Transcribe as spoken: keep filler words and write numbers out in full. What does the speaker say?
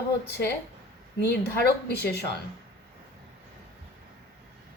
হচ্ছে নির্ধারক বিশেষণ।